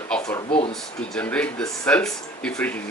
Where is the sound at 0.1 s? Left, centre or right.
Centre.